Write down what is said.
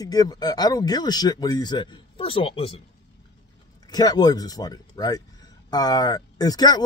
I don't give a shit what he said. First of all, listen, Katt Williams is funny, right? Is Katt